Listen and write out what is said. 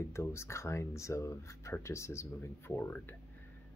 Those kinds of purchases moving forward.